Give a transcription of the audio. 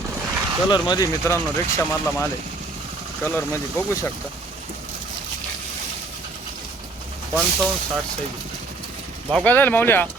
कलरमध्ये मित्रांनो, रिक्षामधला माल आहे. कलरमध्ये बघू शकता. 55-60 साईज. भाव काय झाले माऊली हा?